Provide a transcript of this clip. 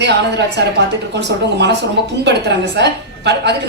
ஆனந்தராஜ் சாரை பார்த்துட்டு இருக்கோம்னு சொல்லிட்டு உங்க மனசு ரொம்ப புண்படுத்துறாங்க சார். அதுக்கு.